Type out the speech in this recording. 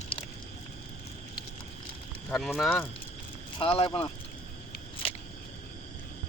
ঘাটবো না? হ্যাঁ, লাগবে না।